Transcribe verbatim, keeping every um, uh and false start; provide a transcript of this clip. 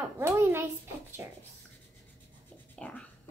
Really nice pictures. Yeah.